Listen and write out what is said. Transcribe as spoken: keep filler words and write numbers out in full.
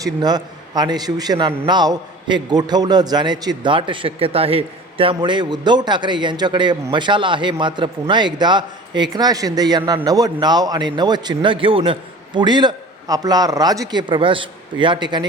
चिन्ह आणि शिवसेना नाव हे गोठवलं जाण्याची दाट शक्यता आहे. त्यामुळे उद्धव ठाकरे यांच्याकडे मशाल आहे, मात्र पुन्हा एकदा एकनाथ शिंदे यांना नवं नाव आणि नवं चिन्ह घेऊन पुढील आपला राजकीय प्रवास या ठिकाणी.